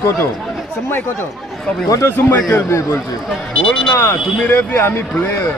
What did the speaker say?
কত? সময় কত? কত সময় খেলবে বলছে। বল না, তুমি রেফারি, আমি প্লেয়ার।